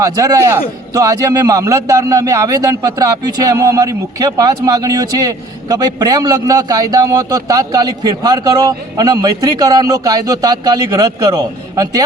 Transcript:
હાજર રહ્યા. તો આજે અમે મામલતદારને અમે આવેદનપત્ર આપ્યું છે. એમાં અમારી મુખ્ય 5 માગણીઓ છે કે ભાઈ, પ્રેમ લગ્ન કાયદામાં તો તાત્કાલિક ફેરફાર કરો અને મૈત્રી કરારનો કાયદો તાત્કાલિક રદ કરો અને તે.